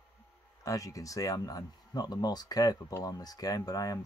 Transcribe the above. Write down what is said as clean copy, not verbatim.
As you can see, I'm not the most capable on this game, but I am